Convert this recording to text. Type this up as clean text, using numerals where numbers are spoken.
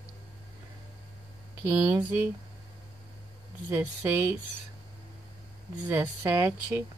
15, 16, 17.